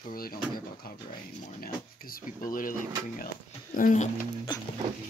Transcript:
People really don't care about copyright anymore now because people literally bring out.